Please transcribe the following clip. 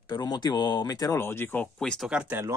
Per un motivo meteorologico questo cartello